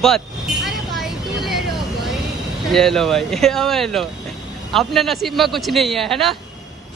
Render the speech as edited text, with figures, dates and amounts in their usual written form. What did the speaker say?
बस। अरे भाई तू ले लो भाई, ये लो भाई, अब लो, अपने नसीब में कुछ नहीं है, है ना।